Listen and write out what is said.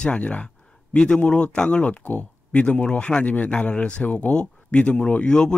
아니라 믿음으로 땅을 얻고 믿음으로 하나님의 나라를 세우고 믿음으로 유업을